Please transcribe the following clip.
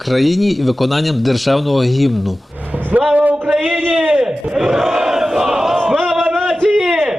Країні і виконанням державного гімну. Слава Україні! Слава нації!